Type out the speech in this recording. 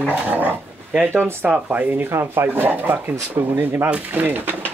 Yeah, don't start fighting. You can't fight with a fucking spoon in your mouth, can you?